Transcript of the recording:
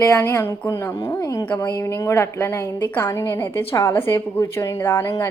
అని అనుకున్నాము. ఇంకా మా ఈవినింగ్ కూడా అట్లనే అయింది. కానీ నేనైతే చాలాసేపు కూర్చొని నిదానంగా.